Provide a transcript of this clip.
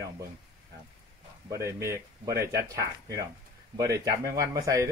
น้องเบิ่งครับ บ่ได้เมค บ่ได้จัดฉากพี่น้อง บ่ได้จับแมงวันมาใส่